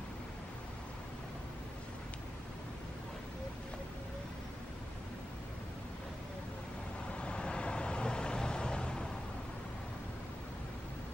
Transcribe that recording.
(no speech)